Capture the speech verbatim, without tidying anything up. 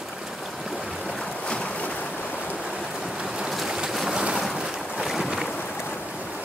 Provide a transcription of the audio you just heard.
(no speech)